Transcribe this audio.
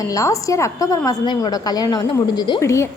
Last year October மாதம் தான் இவங்களோட கல்யாணம் வந்து முடிஞ்சுது. இப்படியே.